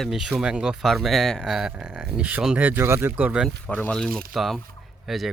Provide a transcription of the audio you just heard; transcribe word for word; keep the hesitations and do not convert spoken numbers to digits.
Mishu mango ফার্মে নিঃসন্দেহে যোগাযোগ করবেন, ফরমালিন মুক্ত আম। এই যে।